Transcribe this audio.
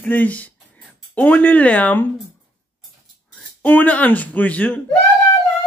Ohne Lärm, ohne Ansprüche.